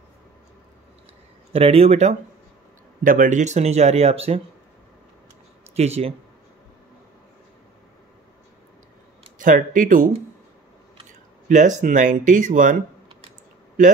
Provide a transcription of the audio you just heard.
Ready हो बेटा? Double digit सुनी जा रही है आपसे, कीजिए। 32 plus 91 plus।